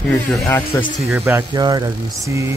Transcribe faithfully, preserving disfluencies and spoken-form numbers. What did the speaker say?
Here's your access to your backyard. As you see,